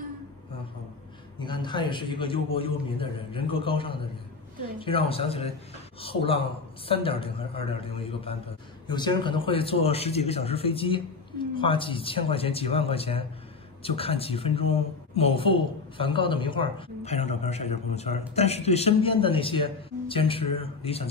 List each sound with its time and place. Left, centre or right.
1.4 s speech: centre